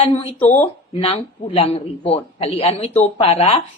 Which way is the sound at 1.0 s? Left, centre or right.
Left.